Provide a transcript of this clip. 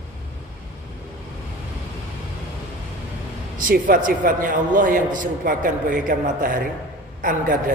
Sifat-sifatnya Allah yang diserupakan bagaikan matahari, ankada.